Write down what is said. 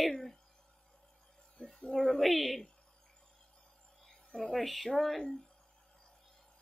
The Florida lead. Sean.